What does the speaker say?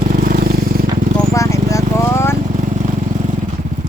บอกว่าให้เมือก่อน